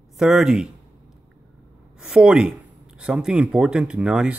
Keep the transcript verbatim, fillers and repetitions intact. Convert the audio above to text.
thirty, forty. Something important to notice.